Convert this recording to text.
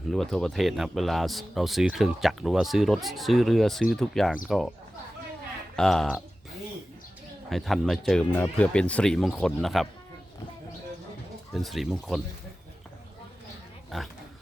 หรือว่าทั่วประเทศนะครับ เวลาเราซื้อเครื่องจักรหรือว่าซื้อรถซื้อเรือซื้อทุกอย่างก็ ให้ท่านมาเจิมนะครับเพื่อเป็นสิริมงคลนะครับ เป็นสิริมงคล อ่ะ